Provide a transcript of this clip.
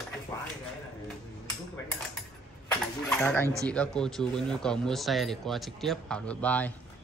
Các anh chị, các cô chú có nhu cầu mua xe thì qua trực tiếp Hảo Đội Bike.